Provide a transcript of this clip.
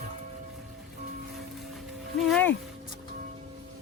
นี่ไง